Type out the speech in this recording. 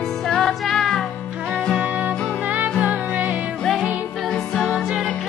Soldier, our love will never end. Waiting for the soldier to